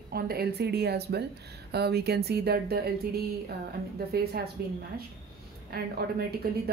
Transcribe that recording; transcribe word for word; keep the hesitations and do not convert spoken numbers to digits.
On the L C D as well, uh, we can see that the L C D, uh, I mean the face has been matched, and automatically the